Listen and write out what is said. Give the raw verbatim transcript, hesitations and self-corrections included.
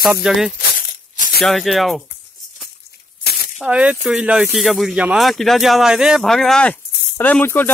सब जगह चढ़ के आओ। अरे तू लड़की का बुढ़िया माँ किधर जा रहा है रे, भाग रहा है। अरे मुझको।